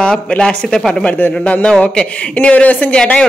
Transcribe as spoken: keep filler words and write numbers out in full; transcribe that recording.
ലാസ്റ്റത്തെ പാട്ട് പാടി തന്നിട്ടുണ്ട്. എന്നാൽ ഓക്കെ, ഇനി ഒരു ദിവസം ചേട്ടായി.